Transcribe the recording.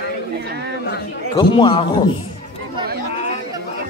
Como arroz.